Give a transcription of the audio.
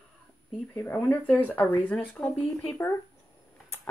Bee paper. I wonder if there's a reason it's called bee paper.